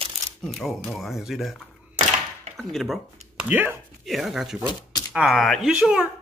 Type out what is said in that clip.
Oh, no, I didn't see that. I can get it, bro. Yeah? Yeah, I got you, bro. You sure?